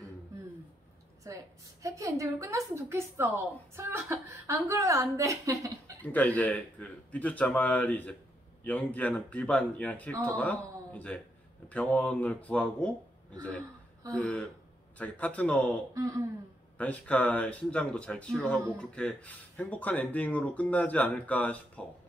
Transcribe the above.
그래서 해피엔딩으로 끝났으면 좋겠어. 설마 안 그러면 안 돼. 그러니까 이제 그 비듀 자말이 이제 연기하는 비반이라는 캐릭터가 이제 병원을 구하고 이제 그 자기 파트너 벤시카의 심장도 잘 치료하고 그렇게 행복한 엔딩으로 끝나지 않을까 싶어.